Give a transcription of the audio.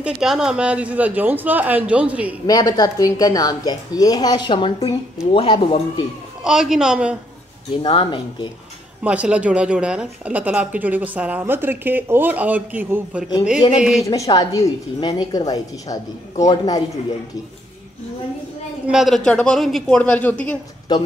इनका क्या नाम है? This is a Jonsra and Jonsri. मैं बताता हूँ इनका नाम क्या है। ये है शमंटुई, वो है बवंटी। आगे नाम है, ये नाम है इनके। माशाल्लाह जोड़ा जोड़ा है ना। अल्लाह ताला आपके जोड़े को सलामत रखे और आपकी खूब बरकतें। इनकी ना बीच में शादी हुई थी, मैंने करवाई थी शादी, कोर्ट मैरिज हुई है इनकी। मैं तेरा चट मारूं, इनकी कोर्ट मैरिज होती है। तो।